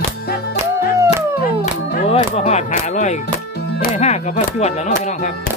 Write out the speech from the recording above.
โอ้ยบ่ฮอด500เฮ้ห้ากับว่าจวดแล้วเนาะพี่น้องครับ